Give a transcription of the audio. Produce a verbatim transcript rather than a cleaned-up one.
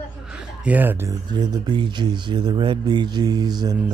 Yeah, dude, you're the Bee Gees. You're the Red Bee Gees and.